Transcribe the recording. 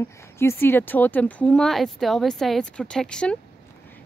You see the totem puma, they always say it's protection.